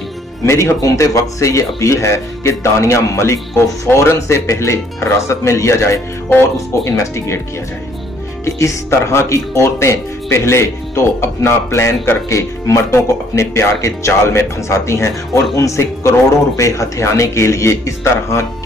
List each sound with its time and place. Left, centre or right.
0.5 s speech: left
0.8 s speech: left
8.5 s speech: left